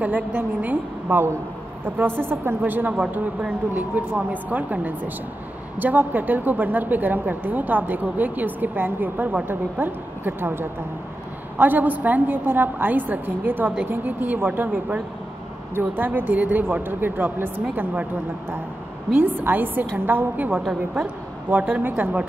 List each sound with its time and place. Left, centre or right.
0.0 s a woman's voice: right
19.1 s a woman's voice: right